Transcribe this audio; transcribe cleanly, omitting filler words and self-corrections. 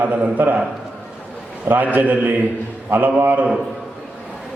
ಆದ ನಂತರ ರಾಜ್ಯದಲ್ಲಿ ಹಲವಾರು.